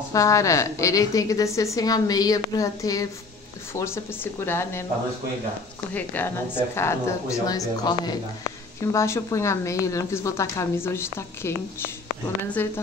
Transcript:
Para, ele tem que descer sem a meia pra ter força pra segurar, né? Pra não escorregar. Escorregar na escada, senão escorrega. Aqui embaixo eu ponho a meia, ele não quis botar a camisa, hoje tá quente. Pelo menos ele tá.